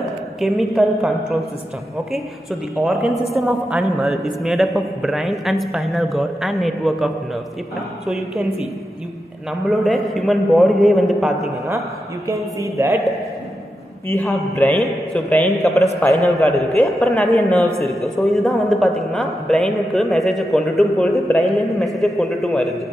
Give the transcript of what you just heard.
Chemical control system. Okay, so the organ system of animal is made up of brain and spinal cord and network of nerves. So you can see, நம்மளோட human பாடியிலே வந்து பார்த்தீங்கன்னா you can see that we have brain. So பிரெயினுக்கு அப்புறம் spinal card இருக்குது, அப்புறம் நிறைய nerves இருக்குது. So இதுதான் வந்து பார்த்திங்கன்னா பிரெயினுக்கு மெசேஜை கொண்டுட்டும் போகுது, பிரெயின்லேருந்து மெசேஜை கொண்டுட்டும் வருது.